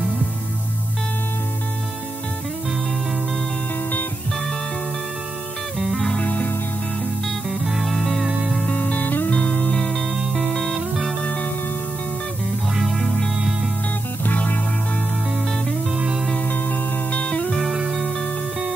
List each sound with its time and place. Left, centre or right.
5.8 s music: centre
6.2 s music: left
7.2 s music: centre
8.6 s music: left; by 10.8 s centre
11.2 s music: left
12.9 s music: centre
14.2 s music: left
16.3 s music: left
17.1 s music: left